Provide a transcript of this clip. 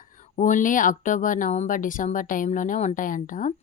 Only October, November, December టైంలోనే ఉంటాయంట.